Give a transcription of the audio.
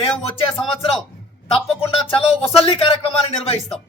మేము వచ్చే సంవత్సరం తప్పకుండా చలో వసల్లి కార్యక్రమాన్ని నిర్వహిస్తాం.